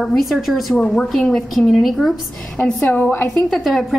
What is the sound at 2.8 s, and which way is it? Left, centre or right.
Speech, left.